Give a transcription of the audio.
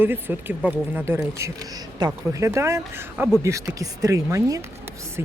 100% бавовна, до речі. Так виглядає. Або більш такі стримані. В